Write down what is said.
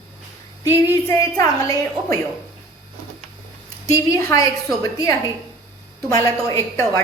टीव्हीचे चांगले उपयोग. TV हा एक सोबती आहे. तुम्हाला तो एकटं.